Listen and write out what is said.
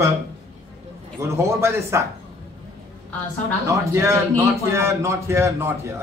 You're going to hold by the side. Not Sau đó là mình sẽ để nghiêng here, not qua here, not here, not here.